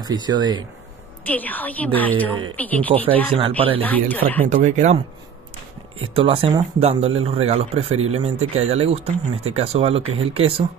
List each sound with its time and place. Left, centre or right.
0.0 s speech: centre
1.2 s a woman's voice: centre
3.3 s speech: right
3.8 s a woman's voice: centre
4.5 s speech: right